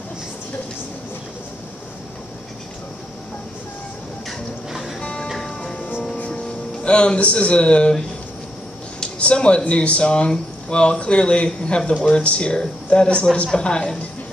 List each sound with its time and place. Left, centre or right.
6.1 s music: left
9.2 s speech: left